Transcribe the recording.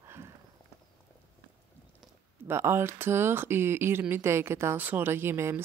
Və artıq 20 dəqiqədən sonra yeməyimiz